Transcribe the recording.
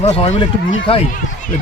আমরা সবাই মিলে একটু মুড়ি খাই।